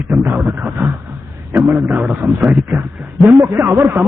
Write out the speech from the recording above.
എന്താ അവിടെ കഥ, നമ്മളെന്താ അവിടെ സംസാരിക്കുക എന്നൊക്കെ അവർ.